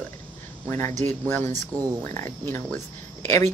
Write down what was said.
When I did well in school, when I, was everything.